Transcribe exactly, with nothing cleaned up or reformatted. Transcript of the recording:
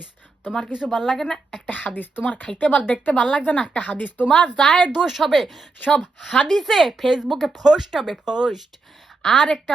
তোমার কিছু ভাল লাগে না, একটা হাদিস। তোমার খাইতে ভাল দেখতে ভাল লাগছে না, একটা হাদিস। তোমার যায় দোষ হবে সব হাদিসে ফেসবুকে পোস্ট হবে, পোস্ট। আর একটা।